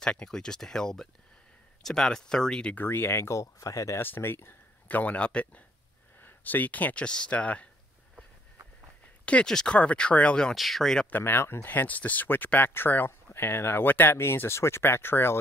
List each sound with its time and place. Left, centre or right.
0.0 s speech: centre
2.7 s speech: left
3.3 s speech: left
4.0 s speech: left
4.8 s speech: left
9.2 s speech: centre
10.5 s speech: centre
11.1 s speech: left